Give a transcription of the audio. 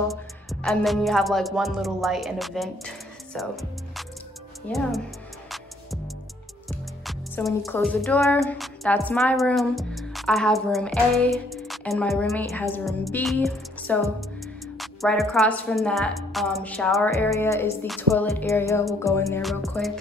And then you have like one little light and a vent. So yeah. So when you close the door, that's my room. I have room A and my roommate has room B. So right across from that shower area is the toilet area. We'll go in there real quick.